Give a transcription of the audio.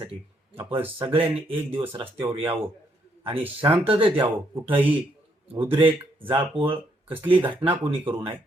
आपण सगळ्यांनी एक दिवस रस्त्यावर यावं आणि शांततेत यावं. कुठंही उद्रेक, जाळपोळ, कसली घटना कोणी करू नये.